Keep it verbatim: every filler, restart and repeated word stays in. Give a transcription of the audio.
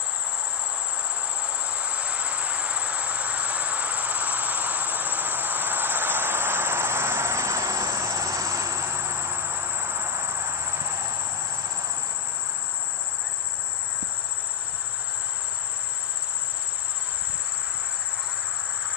(no speech)